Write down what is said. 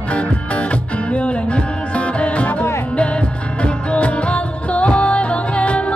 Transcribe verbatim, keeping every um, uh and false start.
Tình yêu là những dịu êm từng đêm, khi cùng ăn tối và nghe.